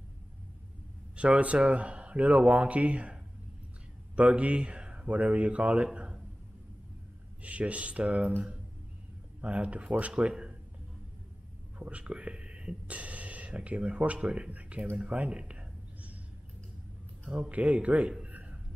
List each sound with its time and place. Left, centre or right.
1.1 s speech: centre
7.4 s speech: centre
9.4 s speech: centre
11.8 s speech: centre
15.0 s a sound: centre
17.2 s speech: centre
18.2 s a sound: right